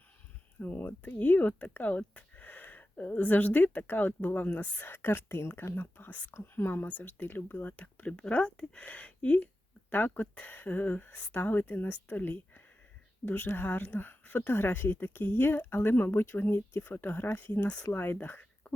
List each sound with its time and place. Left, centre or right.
0.6 s speech: left
6.3 s a woman's voice: left; by 9.5 s centre
9.9 s a woman's voice: left